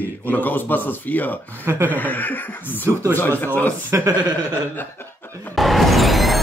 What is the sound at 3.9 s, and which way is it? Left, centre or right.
Speech, right.